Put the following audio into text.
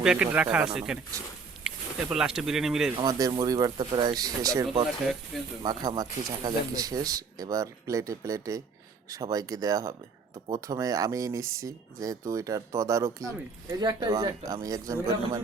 Packet রাখা আছে এখানে। এরপর লাস্টে বিরিয়ানি মিলে। আমাদের মুড়ি ভর্তা প্রায় শেষের পথে, মাখামাখি ঝাঁকাঝাঁকি শেষ। এবার প্লেটে প্লেটে সবাইকে দেয়া হবে। তো প্রথমে আমিই নিচ্ছি, যেহেতু এটার তদারকি এবং আমি একজন গণ্যমান্য।